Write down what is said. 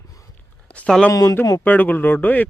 స్థలం ముందు 30 అడుగుల రోడ్డు.